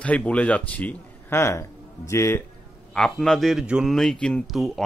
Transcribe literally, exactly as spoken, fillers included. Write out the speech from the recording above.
কথাই বলে যাচ্ছি, হ্যাঁ, যে আপনাদের জন্যই কিন্তু।